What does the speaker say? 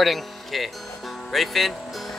Okay. Ready, Finn?